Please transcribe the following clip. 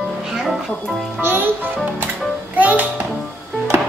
Hán phụ đi. Đi.